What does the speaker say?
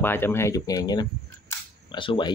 320.000 nha em. Mã số 7.